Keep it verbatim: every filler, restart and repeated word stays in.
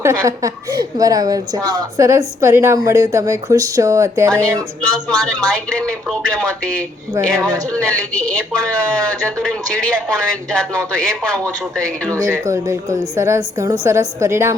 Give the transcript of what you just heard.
બરાબર છે. હા. સરસ પરિણામ મળ્યું, તમે ખુશ છો અત્યારે? અને પ્લસ મારે માઇગ્રેન ની પ્રોબ્લેમ હતી, એ બરાબર. વજનને લીધે એ પણ અ, જતું રહ્યું. ચીડિયા પણ એક જાતનો હતો, એ પણ ઓછું થઈ ગયેલું છે. બિલકુલ બિલકુલ, સરસ, ઘણું સરસ પરિણામ.